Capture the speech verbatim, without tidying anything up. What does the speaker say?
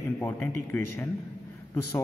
Important equation to solve.